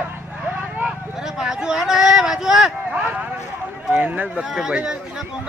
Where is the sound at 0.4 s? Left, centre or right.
Right.